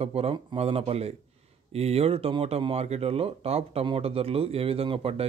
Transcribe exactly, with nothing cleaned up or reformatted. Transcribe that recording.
అనంతపురం, మదనపల్లి. ఈ ఏడు టమోటా మార్కెట్లలో టాప్ టమోటా ధరలు ఏ విధంగా పడ్డాయి?